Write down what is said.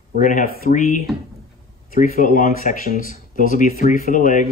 We're gonna have 3 3-foot long sections. Those will be 3 for the legs.